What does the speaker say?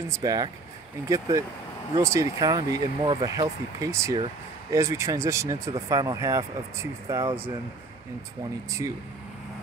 Back and get the real estate economy in more of a healthy pace here as we transition into the final half of 2022.